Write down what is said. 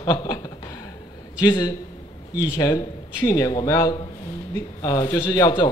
其实以前去年我们要就是要这种。